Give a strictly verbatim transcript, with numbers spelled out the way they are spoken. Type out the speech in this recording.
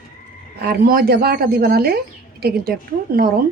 আর ময়দা বা আটা দিয়ে বানালে এটা কিন্তু একটু নরম।